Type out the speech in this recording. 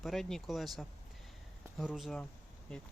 Передні колеса груза, як.